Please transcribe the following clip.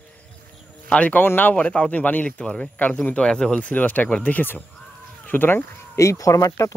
আর যদি কমন নাও পড়ে তাও তুমি বানিয়ে লিখতে পারবে, কারণ তুমি তো as a whole সিলেবাসটা একবার দেখেছো। সুতরাং এই ফরম্যাটটা।